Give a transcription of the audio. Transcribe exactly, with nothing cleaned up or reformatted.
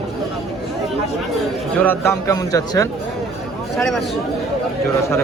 জোড়ার দাম কেমন চাচ্ছেন? সাড়ে পাঁচশো। জোড়া সাড়ে।